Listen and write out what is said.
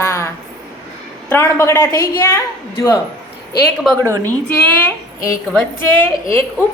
ત્રણ બગડા થઈ ગયા. જુઓ, એક બગડો નીચે, એક વચ્ચે, એક ઉપર.